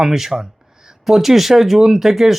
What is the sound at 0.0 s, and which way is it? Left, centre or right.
Speech, centre.